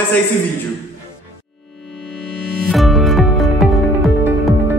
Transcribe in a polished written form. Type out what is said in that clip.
Esse vídeo.